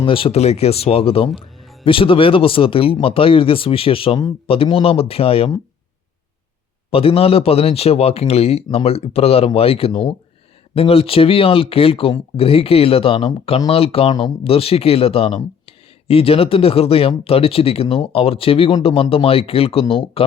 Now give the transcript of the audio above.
സന്ദേശത്തിലേക്ക് സ്വാഗതം. വിശുദ്ധ വേദപുസ്തകത്തിൽ മത്തായി എഴുതിയ സുവിശേഷം 13-ാം അധ്യായം 14-15 വാക്യങ്ങളിൽ നമ്മൾ ഇപ്രകാരം വായിക്കുന്നു: നിങ്ങൾ ചെവിയാൽ കേൾക്കും, ഗ്രഹിക്കയില്ല താനും; കണ്ണാൽ കാണും, ദർശിക്കയില്ല താനും. ഈ ജനത്തിന്റെ ഹൃദയം തടിച്ചിരിക്കുന്നു, അവർ ചെവി കൊണ്ട് മന്ദമായി കേൾക്കുന്നു.